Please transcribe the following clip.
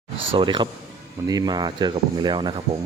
สวัสดีครับ วันนี้มาเจอกับผมอีกแล้วนะครับผม